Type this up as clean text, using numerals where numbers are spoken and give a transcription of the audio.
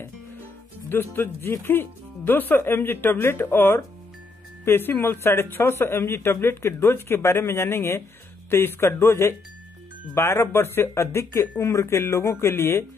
दोस्तों, जीफी 200 mg tablet और Pacimol 650 mg tablet के डोज के बारे में जानेंगे तो इसका डोज है 12 वर्ष से अधिक के उम्र के लोगों के लिए।